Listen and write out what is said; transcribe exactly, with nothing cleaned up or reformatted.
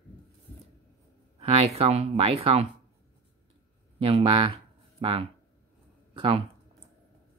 hai không bảy không nhân ba bằng không.